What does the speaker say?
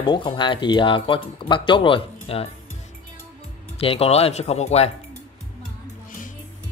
402 thì có bắt chốt rồi. Nên con đó em sẽ không có qua.